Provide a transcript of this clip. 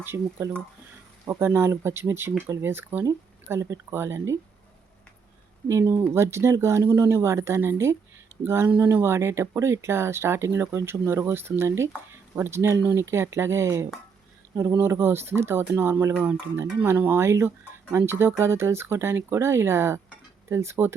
ముక్కలు ఒక 4 పచ్చిమిర్చి ముక్కలు వేసుకొని కలిపెట్టుకోవాలండి. నేను ఒరిజినల్ గానుగ నూనె వాడతానండి. గానుగ నూనె వాడేటప్పుడు ఇట్లా స్టార్టింగ్లో కొంచెం నురుగు వస్తుందండి. ఒరిజినల్ నూనెకి అట్లాగే నురుగు నురుగా వస్తుంది, తర్వాత నార్మల్గా ఉంటుందండి. మనం ఆయిల్ మంచిదో కాదో తెలుసుకోవడానికి కూడా ఇలా తెలిసిపోతుంది.